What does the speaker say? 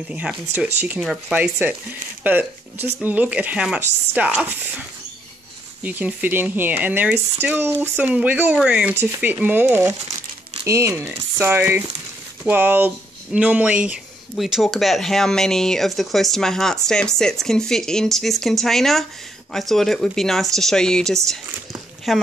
Anything happens to it, she can replace it. But just look at how much stuff you can fit in here, and there is still some wiggle room to fit more in. So while normally we talk about how many of the Close to My Heart stamp sets can fit into this container, I thought it would be nice to show you just how